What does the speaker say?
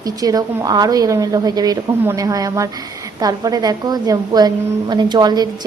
কিছু এরকম আরও এলোমেলো হয়ে যাবে এরকম মনে হয় আমার। তারপরে দেখো যে মানে জলের যে।